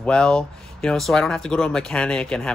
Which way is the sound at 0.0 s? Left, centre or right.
Centre.